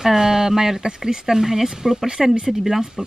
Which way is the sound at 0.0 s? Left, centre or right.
Centre.